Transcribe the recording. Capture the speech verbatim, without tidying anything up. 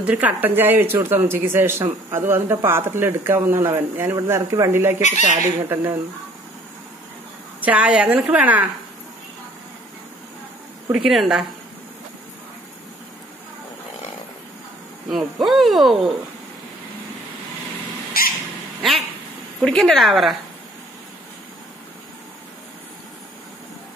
ഇത്തിരി കട്ടൻ ചായ വെച്ചു കൊടുത്താണ് ഉച്ചയ്ക്ക് ശേഷം. അത് വന്നിട്ട് പാത്രത്തിൽ എടുക്കാൻ വന്നാണ് അവൻ. ഞാൻ ഇവിടുന്ന് ഇറക്കി വണ്ടിയിലാക്കിയപ്പോ ചാടി ഇങ്ങോട്ട് തന്നെ വന്നു. ചായ നിനക്ക് വേണാ? കുടിക്കണുണ്ടാ? അപ്പോ ഏ കുടിക്കണ്ടടാ പറ.